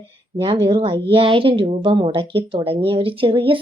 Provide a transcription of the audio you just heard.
ഞാൻ വെറും 5000 രൂപ മുടക്കി തുടങ്ങിയ ഒരു ചെറിയ.